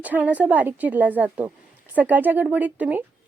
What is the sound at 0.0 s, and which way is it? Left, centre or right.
Speech, centre.